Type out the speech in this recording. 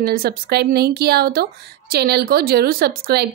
Channel subscribe नहीं किया हो तो चैनल को जरूर सब्सक्राइब।